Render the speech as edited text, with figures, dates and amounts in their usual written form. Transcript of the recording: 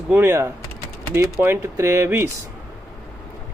ગુણ્યા 2.23.